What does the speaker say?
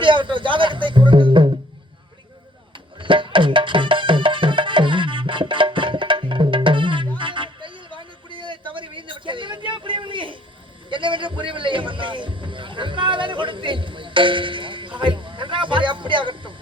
ஆகட்டும், ஜாதகத்தை கொடுங்கள். கையில் வாங்கக்கூடிய தவறி வீழ்ந்து விட்டது. என்னவென்றே புரியவில்லையே. என்னவென்று புரியவில்லையே மன்னா. நன்றாக கொடுத்தேன். அவை நன்றாக சரி, அப்படியாகட்டும்.